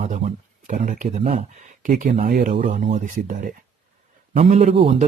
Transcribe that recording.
ಮಾಧವನ್. ಕನ್ನಡಕ್ಕೆ ಇದನ್ನು ಕೆ.ಕೆ. ನಾಯರ್ ಅವರು ಅನುವಾದಿಸಿದ್ದಾರೆ. ನಮ್ಮೆಲ್ಲರಿಗೂ ಒಂದಲ್ಲ.